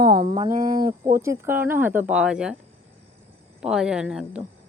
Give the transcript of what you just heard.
মানে ক্বচিৎ কারণে হয়তো পাওয়া যায়, পাওয়া যায় না একদম।